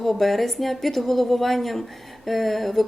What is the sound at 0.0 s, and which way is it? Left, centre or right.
Speech, centre.